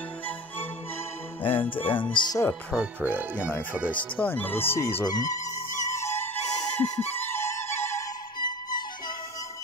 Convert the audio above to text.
And so appropriate, you know, for this time of the season.